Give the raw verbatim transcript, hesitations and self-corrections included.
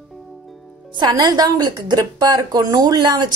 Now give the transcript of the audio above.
சணல் தான் உங்களுக்கு கிரிப்பாக இருக்கும். நூல்லாம் வச்சு.